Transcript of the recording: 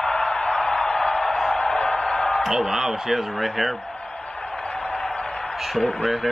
Oh wow, she has red hair. Short red hair.